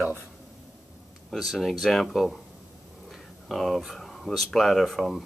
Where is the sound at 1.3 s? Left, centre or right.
Centre.